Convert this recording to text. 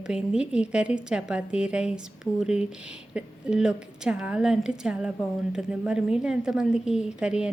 అయిపోయింది. ఈ curry chapati, rice, పూరిలోకి చాలా అంటే చాలా బాగుంటుంది. మరి మీలో ఎంతమందికి ఈ కర్రీ?